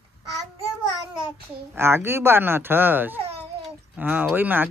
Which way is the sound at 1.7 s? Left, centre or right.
Centre.